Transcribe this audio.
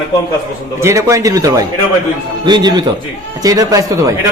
কম কাজ পছন্দ করে। যেটা কয় ইঞ্চির ভিতর ভাই? এটাও ভাই 2 ইঞ্চি। 2 ইঞ্চির ভিতর। জি। আচ্ছা, এটার প্রাইস কত ভাই? এটা।